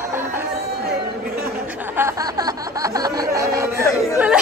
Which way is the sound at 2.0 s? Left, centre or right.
Centre.